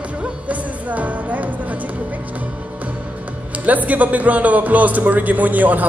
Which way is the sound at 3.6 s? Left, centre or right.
Right.